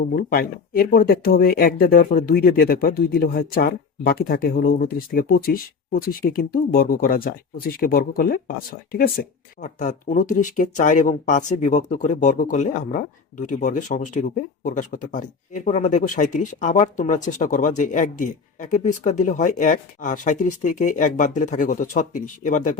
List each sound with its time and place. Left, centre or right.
0.2 s speech: left